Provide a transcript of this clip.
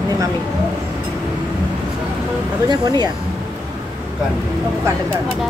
Ini mami. Satunya Boni ya? Bukan. Oh bukan, dekat.